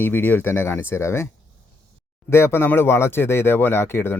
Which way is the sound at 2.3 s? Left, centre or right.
Left.